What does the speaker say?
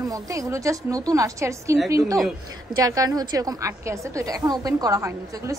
মধ্যে এগুলো জাস্ট নতুন আসছে, আর স্ক্রিন প্রিন্ট তো, যার কারণে হচ্ছে এরকম আটকে আছে, তো এটা এখন ওপেন করা হয়নি। তো এগুলো।